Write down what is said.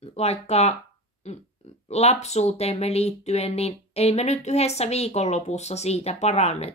vaikka lapsuuteemme liittyen, niin ei me nyt yhdessä viikonlopussa siitä paranneta.